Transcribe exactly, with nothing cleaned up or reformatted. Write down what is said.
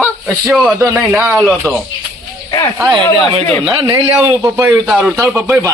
કશો વાંધો નહીં, ના હાલો તો. હા, હેડે અમે તો ના નહીં લેવું પપૈયું તારું તારું પપૈયું.